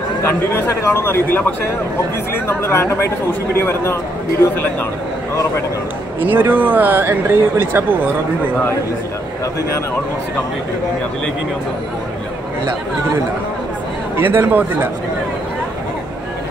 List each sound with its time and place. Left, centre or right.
0.2 s speech: left
6.2 s speech: right
14.1 s speech: right